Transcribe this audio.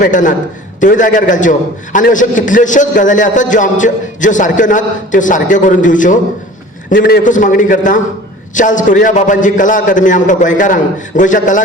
पेटनात, त्योय जाग्यार घालच्यो. आनी अश्यो कितल्योश्योच गजाली आसात ज्यो आमच्यो ज्यो सारक्यो नात, त्यो सारक्यो करून दिवच्यो. निमणे एकूच मागणी करता, चार्ल्स कोरिया बाबांची कला अकादमी आमकां गोंयकारांक, गोंयच्या कला.